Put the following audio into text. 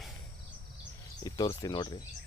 ಇದು ತೋರಿಸ್ತೀನಿ ನೋಡ್ರಿ.